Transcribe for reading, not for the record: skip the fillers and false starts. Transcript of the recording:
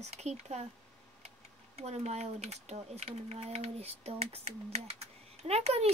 Keeper, one of my oldest dogs, is one of my oldest dogs, and I've got a new